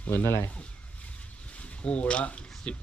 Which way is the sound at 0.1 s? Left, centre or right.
Left.